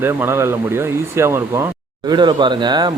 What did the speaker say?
மணல் அள்ள முடியும், ஈஸியாகவும் இருக்கும். வீடியோவில் பாருங்கள்.